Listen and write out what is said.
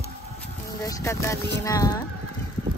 And there's Catalina.